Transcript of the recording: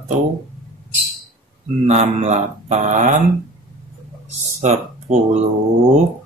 1, 6, 8, 10.